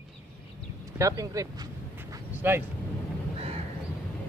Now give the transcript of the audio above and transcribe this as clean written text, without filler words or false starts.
Shopping trip. Slice.